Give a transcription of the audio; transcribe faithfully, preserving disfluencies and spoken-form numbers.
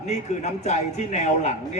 นี่คือน้ำใจที่แนวหลังเนี่ย